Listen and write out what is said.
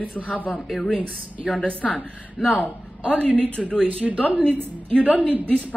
To have a rings, you understand? Now all you need to do is you don't need this.